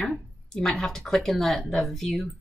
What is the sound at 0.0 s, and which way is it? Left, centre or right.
Speech, centre.